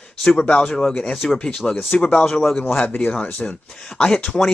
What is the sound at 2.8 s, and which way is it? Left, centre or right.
Speech, left.